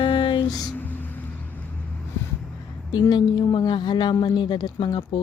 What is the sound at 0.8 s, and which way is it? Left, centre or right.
Vehicle, left.